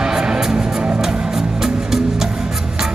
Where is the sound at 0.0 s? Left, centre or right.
Centre.